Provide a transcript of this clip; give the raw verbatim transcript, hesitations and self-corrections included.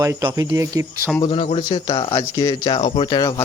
সবাই ট্রফি দিয়ে গিফট সম্বোধনা করেছে। তা আজকে যা অপারেটাররা ভালো।